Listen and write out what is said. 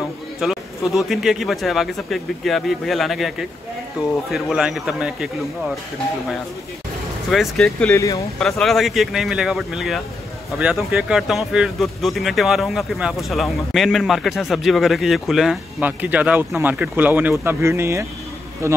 चलो तो 2-3 केक ही बचा है, बाकी सब केक बिक गया। अभी एक भैया लाने गया केक, तो फिर वो लाएंगे तब मैं केक लूँगा और फिर निकलूँगा यहाँ से। तो गाइस केक तो ले लिया हूँ, पर ऐसा लगा था कि केक नहीं मिलेगा बट मिल गया। अभी जाता हूँ केक काटता हूँ, फिर दो तीन घंटे वहाँ रहूँगा, फिर मैं आपको चलाऊँगा। Main main markets हैं सब्जी वगैरह के, ये खुले हैं, बाकी ज़्यादा उतना मार्केट खुला हुआ नहीं, उतना भीड़ नहीं है। तो।